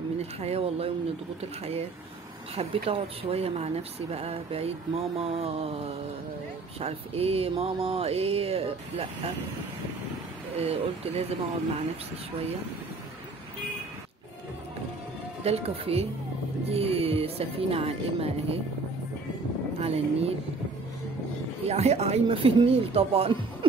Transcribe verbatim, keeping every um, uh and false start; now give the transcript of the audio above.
من الحياة والله ومن ضغوط الحياة، وحبيت اقعد شوية مع نفسي بقى بعيد، ماما مش عارف إيه، ماما إيه، لا، قلت لازم اقعد مع نفسي شوية. ده الكافيه، دي سفينة عائمة اهي على النيل، هي عايمة في النيل طبعا.